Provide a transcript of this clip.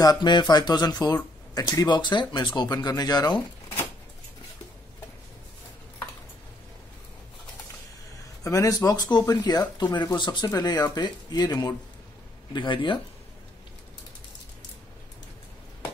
हाथ में 5004 HD box है, मैं इसको ओपन करने जा रहा हूं। मैंने इस बॉक्स को ओपन किया तो मेरे को सबसे पहले यहाँ पे ये रिमोट दिखाई दिया।